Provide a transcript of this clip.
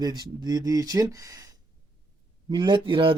Dediği için millet irade.